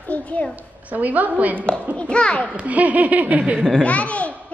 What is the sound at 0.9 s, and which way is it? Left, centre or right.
Speech, right.